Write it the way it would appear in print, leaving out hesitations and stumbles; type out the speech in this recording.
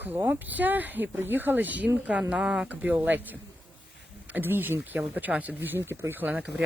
Хлопця, і проїхала жінка на кабріолеті. Дві жінки, я вибачаюся, дві жінки проїхали на кабріолеті.